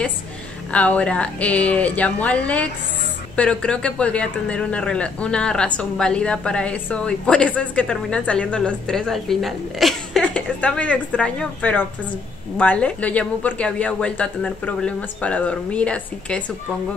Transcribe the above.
Ahora, llamó a Lex, pero creo que podría tener una razón válida para eso y por eso es que terminan saliendo los tres al final. Está medio extraño, pero pues vale. Lo llamó porque había vuelto a tener problemas para dormir, así que supongo.